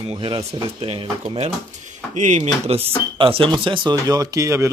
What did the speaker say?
Mujer a hacer de comer. Y mientras hacemos eso, yo aquí a Violeta.